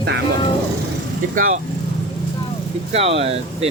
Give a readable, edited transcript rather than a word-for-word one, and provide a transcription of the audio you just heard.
3บ่19 19เส้น